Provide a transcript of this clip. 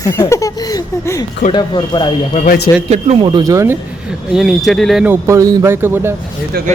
ખોટા ફ્લોર પર આવી ગયા. પણ ભાઈ, છે જ કેટલું મોટું, જો ને, અહીંયા નીચેથી લઈને ઉપર સુધી ભાઈ, કે બધા. એ તો.